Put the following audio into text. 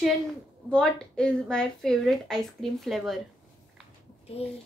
What is my favorite ice cream flavor? Okay.